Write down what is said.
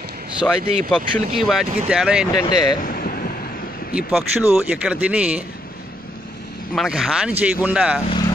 So అయితే ఈ పక్షులకి వాటికి తేడా ఏంటంటే, ఈ పక్షులు ఇక్కడ తిని మనకు హాని చేయకుండా.